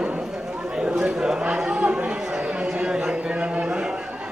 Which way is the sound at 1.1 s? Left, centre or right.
Centre.